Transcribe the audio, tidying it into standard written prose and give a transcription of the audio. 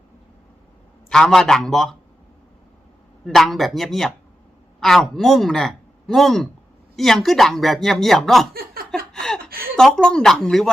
ถามว่าดังบ่ ดังแบบเงียบๆ อ้าว งงแน่ งง อิหยังคือดังแบบเงียบๆ เนาะ ตกลงดังหรือบ่